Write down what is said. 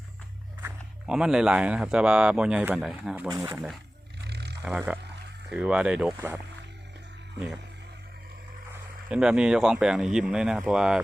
หัวมันหลายๆนะครับ แต่ว่าบ่ใหญ่ปานใดนะครับบ่ใหญ่ปานใด แต่ว่าก็ถือว่าได้ดกแล้วครับ นี่ครับ เห็นแบบนี้เจ้าของแปลงนี่ยิ้มเลยนะครับเพราะว่า